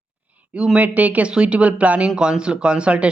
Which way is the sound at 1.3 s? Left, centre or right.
Right.